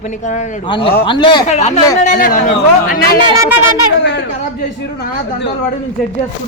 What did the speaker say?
అన్లే, అన్లే, అన్లే. ఖరాబ్ చేసిర్రు, నానా దండాలు పడి నేను సెట్ చేసుకున్నా.